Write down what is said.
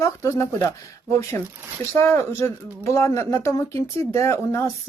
Хто зна куди. В общем, пішла, вже була на тому кінці, де у нас.